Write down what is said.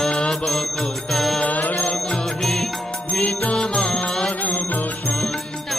তারক হে ভীত মানব।